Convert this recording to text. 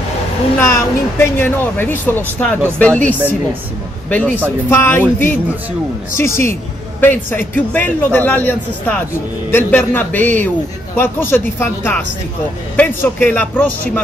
Un impegno enorme, hai visto lo stadio? Bellissimo, bellissimo, fa invidia. Sì, pensa, è più bello dell'Allianz Stadium, del Bernabeu, qualcosa di fantastico. Penso che la prossima